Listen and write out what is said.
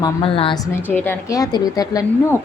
మమ్మల్ని నాశనం చేయడానికే ఆ తెలివితేటలన్నీ.